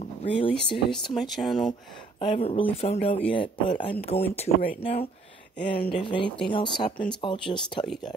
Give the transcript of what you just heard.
Really serious to my channel. I haven't really found out yet, but I'm going to right now. And if anything else happens, I'll just tell you guys.